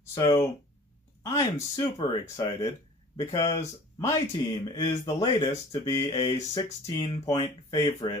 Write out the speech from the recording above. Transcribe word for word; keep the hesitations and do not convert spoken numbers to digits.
So I'm super excited because my team is the latest to be a sixteen point favorite.